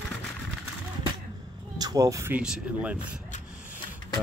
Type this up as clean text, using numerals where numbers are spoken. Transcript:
12 feet in length.